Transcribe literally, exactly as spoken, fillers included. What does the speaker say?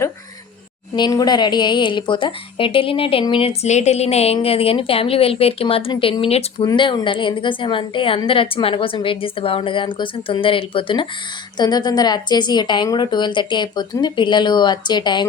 నేను కూడా రెడీ అయ్యి వెళ్ళిపోతా. ఎటు వెళ్ళినా ten minutes late వెళ్ళినా ఏం కాదు, కానీ ఫ్యామిలీ వెల్ఫేర్కి మాత్రం టెన్ మినిట్స్ ముందే ఉండాలి. ఎందుకోసం అంటే అందరు వచ్చి మన కోసం వెయిట్ చేస్తే బాగుండదు. అందుకోసం తొందర వెళ్ళిపోతున్నా. తొందర తొందర వచ్చేసి ఇక టైం కూడా ట్వెల్వ్ థర్టీ అయిపోతుంది. పిల్లలు వచ్చే టైం.